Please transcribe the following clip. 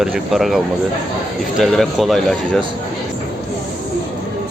Verecek para kalmadı. İftarı direkt kolayla açacağız.